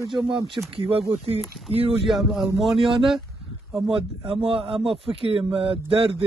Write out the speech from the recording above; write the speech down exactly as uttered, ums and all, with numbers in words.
Ma em çi bikî we gotî îro jî em li Almanya ne ama ama ama fikrê me derdê.